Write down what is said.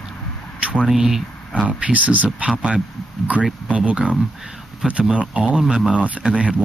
20 pieces of Popeye grape bubblegum, put them all in my mouth, and they had